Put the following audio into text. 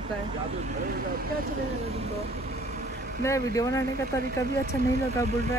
क्या अच्छा नहीं लगा तुमको? मेरा वीडियो बनाने का तरीका भी अच्छा नहीं लगा बोल रहा।